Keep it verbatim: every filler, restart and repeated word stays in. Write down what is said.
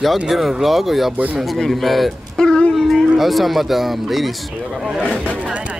Y'all can get on the vlog or y'all boyfriend's gonna be mad. I was talking about the um, ladies.